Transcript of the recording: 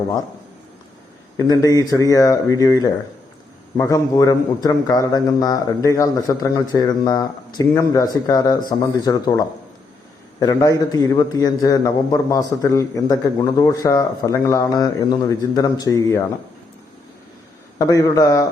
കുമാർ. ഇന്നെന്റെ ഈ ചെറിയ വീഡിയോയിൽ മകം, പൂരം, ഉത്തരം കാലടങ്ങുന്ന രണ്ടേകാൽ നക്ഷത്രങ്ങൾ ചേരുന്ന ചിങ്ങം രാശിക്കാരെ സംബന്ധിച്ചിടത്തോളം 2025 നവംബർ മാസത്തിൽ എന്തൊക്കെ ഗുണദോഷ ഫലങ്ങളാണ് എന്നൊന്ന് വിചിന്തനം ചെയ്യുകയാണ്. അപ്പോൾ ഇവരുടെ